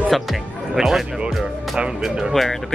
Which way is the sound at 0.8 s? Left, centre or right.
Right.